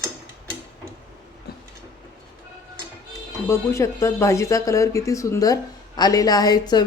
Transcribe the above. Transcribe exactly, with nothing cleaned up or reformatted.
बघू शकतात भाजीचा कलर किती सुंदर आलेला आहे. चव.